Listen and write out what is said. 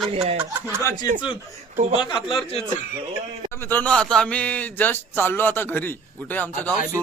खुबा चेचून, खुबा खातल्यावर चेचून. मित्रांनो, आता आम्ही जस्ट चाललो आता घरी. कुठे आमचं गाव?